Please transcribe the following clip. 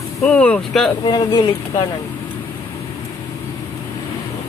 Oo, pinakagilid sa kanan.